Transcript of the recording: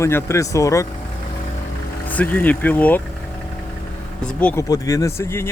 340. Сидіння пілот. Збоку подвійне сидіння.